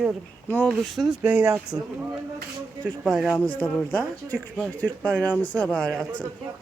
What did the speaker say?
Ne olursunuz beğeni atın. Türk bayrağımız da burada. Türk bayrağımızı da bari atın.